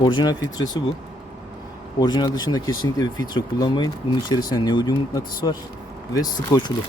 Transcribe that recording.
Orijinal filtresi bu. Orijinal dışında kesinlikle bir filtre kullanmayın. Bunun içerisinde neodyum mıknatıs var ve skoçlu.